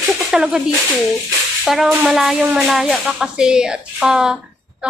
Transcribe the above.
Gusto ko talaga dito. Parang malayang malaya ka kasi at saka.